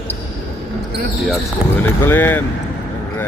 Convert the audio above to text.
П'ять з половиною хвилин.